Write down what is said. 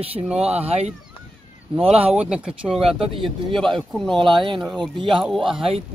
Noo ahayd noolaha waddanka joogaa, dad iyo dunyaba ay ku noolaayeen oo biyaha u ahayd.